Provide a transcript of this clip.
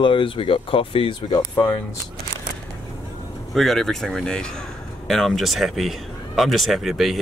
We got coffees, we got phones, we got everything we need. And I'm just happy to be here.